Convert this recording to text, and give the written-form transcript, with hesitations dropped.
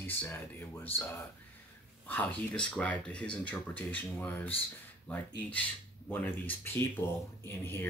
He said it was how he described it. His interpretation was like each one of these people in here.